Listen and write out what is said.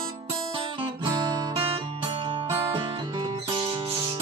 (no speech)